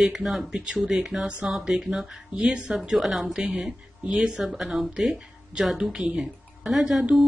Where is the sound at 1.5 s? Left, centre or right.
Centre.